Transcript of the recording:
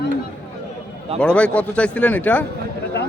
বড় ভাই, কত চাইছিলেন এটা?